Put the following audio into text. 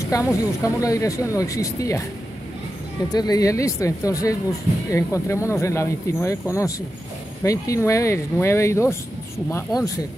Buscamos y buscamos la dirección, no existía. Entonces le dije, listo, entonces encontrémonos en la 29 con 11. 29 es 9 y 2, suma 11.